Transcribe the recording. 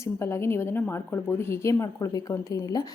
ಸಿಂಪಲ್ಲಾಗಿ ನೀವು ಅದನ್ನು ಮಾಡ್ಕೊಳ್ಬೋದು. ಹೀಗೆ ಮಾಡ್ಕೊಳ್ಬೇಕು ಅಂತ ಏನಿಲ್ಲ.